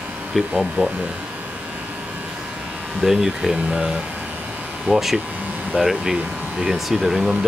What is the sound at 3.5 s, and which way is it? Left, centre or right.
Speech, centre.